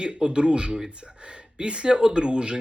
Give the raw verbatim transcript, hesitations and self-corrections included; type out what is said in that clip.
Одружуються. Після одруження.